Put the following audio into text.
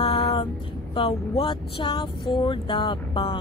But watch out for the